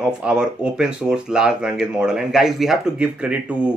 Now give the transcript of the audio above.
Of our open source large language model. And guys, we have to give credit to